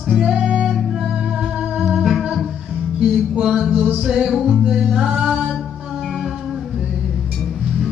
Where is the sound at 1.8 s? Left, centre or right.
Centre.